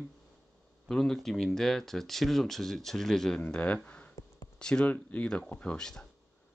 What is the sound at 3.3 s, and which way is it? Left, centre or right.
A man's voice, centre.